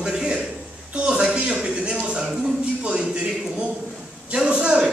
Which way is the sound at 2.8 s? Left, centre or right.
Right.